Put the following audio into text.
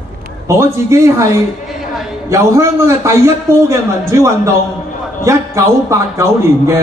我自己係由香港嘅第一波嘅民主運動，1989年嘅。